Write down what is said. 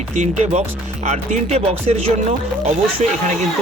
তিনটে বক্স, আর তিনটে বক্সের জন্য অবশ্যই এখানে কিন্তু।